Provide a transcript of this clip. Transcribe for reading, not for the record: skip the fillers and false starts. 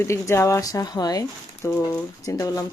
দিক যাওয়া আসা হয়, তো চিন্তা করলাম।